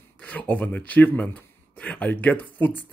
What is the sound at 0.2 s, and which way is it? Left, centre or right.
A man's voice, left.